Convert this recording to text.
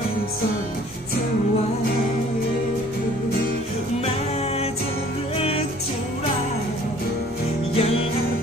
ซ่อนเธอไว้ แม้จะลึกเท่าไร ยัง